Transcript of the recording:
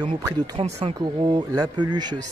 Au prix de 35 €, la peluche.